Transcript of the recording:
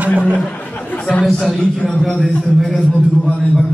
Same szaliki, naprawdę jestem mega zmotywowany. Bardzo.